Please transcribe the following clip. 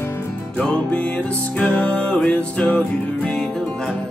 Don't be discouraged, oh, you realize.